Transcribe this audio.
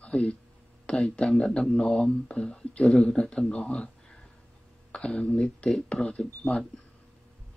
ហើយតែងតាំងអ្នកដឹកនាំ ជ្រើសអ្នកដឹកនាំខាងនីតិប្រតិបត្តិ។